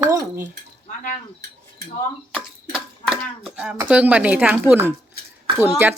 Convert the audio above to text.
กุ้งนี่ มานั่ง ท้อง มานั่ง เพิ่งบัดนี้ทางพุ่น พุ่นจัด